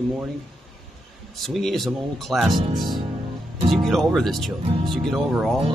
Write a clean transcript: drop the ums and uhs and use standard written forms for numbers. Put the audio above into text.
Morning, swinging some old classics. As you get over this, children, as you get over all